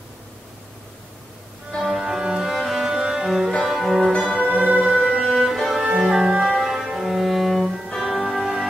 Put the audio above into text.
(no speech)